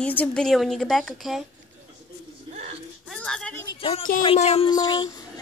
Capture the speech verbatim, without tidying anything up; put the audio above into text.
YouTube video when you get back, okay? I love having McDonald's Okay, right down the Mama. street.